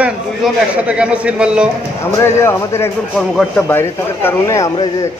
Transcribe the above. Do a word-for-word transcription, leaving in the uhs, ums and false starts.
দুইজন একসাথে কেন সিল মারলো? আমরা এই যে আমাদের একজন কর্মকর্তা বাইরে থাকার কারণে আমরা এই যে।